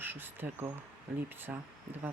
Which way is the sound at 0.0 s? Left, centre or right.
Right.